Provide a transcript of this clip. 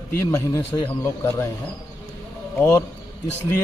3 महीने से हम लोग कर रहे हैं और इसलिए।